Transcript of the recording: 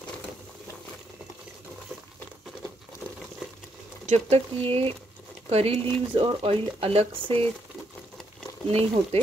जब तक ये करी लीव्स और ऑयल अलग से नहीं होते।